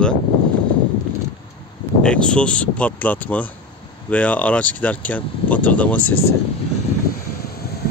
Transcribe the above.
Egzoz patlatma veya araç giderken patırdama sesi.